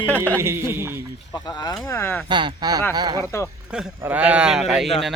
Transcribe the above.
Pakaanga. Tara, sa kwarto. Tara, kainan.